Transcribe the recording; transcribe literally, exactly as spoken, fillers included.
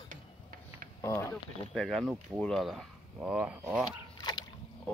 Ó, vou pegar no pulo, ó lá. Ó, ó.